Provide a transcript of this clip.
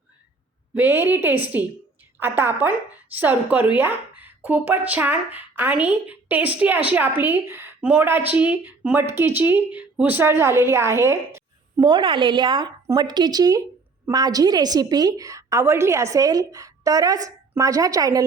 Very tasty. आता आपण सर्व करूया. खूपच छान आणि टेस्टी अशी आपली मोडाची मटकीची उसळ झालेली आहे. मोड आलेल्या मटकीची माझी रेसिपी आवडली असेल तरच माझ्या चॅनल.